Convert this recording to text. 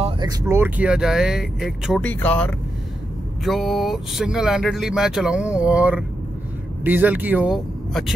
Explore किया जाए एक छोटी कार जो सिंगल हैंडेडली मैं चलाऊं और डीजल की हो, अच्छी।